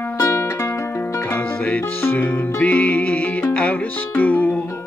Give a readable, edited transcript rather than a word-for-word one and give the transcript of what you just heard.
'Cause they'd soon be out of school.